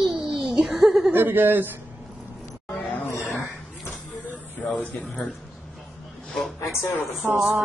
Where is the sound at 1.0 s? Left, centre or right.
Right.